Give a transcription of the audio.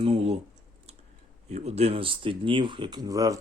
Минуло і 11 днів, як інвертор.